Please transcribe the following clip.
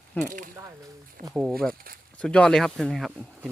เนี่ย โอ้โหแบบสุดยอดเลยครับนี่ครับ